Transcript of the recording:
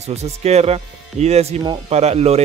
Jesús Ezquerra y décimo para Lorenzo.